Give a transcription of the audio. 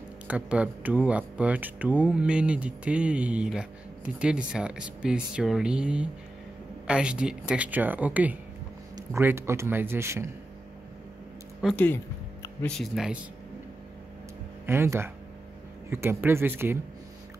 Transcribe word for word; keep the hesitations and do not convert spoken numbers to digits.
Capable to apart too many detail. Details are especially H D texture. Okay, great optimization. Okay, this is nice, and uh, you can play this game.